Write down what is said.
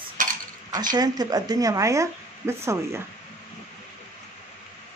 عشان تبقى الدنيا معايا متساوية.